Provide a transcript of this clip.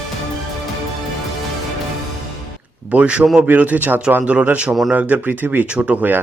বৈষম্য বিরোধী ছাত্র আন্দোলনের সমন্বয়কদের পৃথিবী ছোট হয়ে।